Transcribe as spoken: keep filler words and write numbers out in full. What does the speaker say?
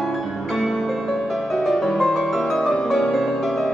(no speech)